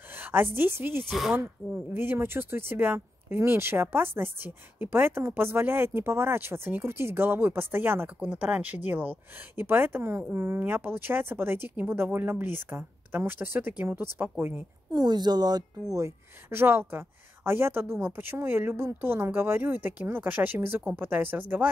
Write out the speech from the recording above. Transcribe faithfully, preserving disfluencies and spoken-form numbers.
А здесь, видите, он, видимо, чувствует себя в меньшей опасности и поэтому позволяет не поворачиваться, не крутить головой постоянно, как он это раньше делал. И поэтому у меня получается подойти к нему довольно близко, потому что все-таки ему тут спокойней. Мой золотой! Жалко. А я-то думаю, почему я любым тоном говорю и таким, ну, кошачьим языком пытаюсь разговаривать.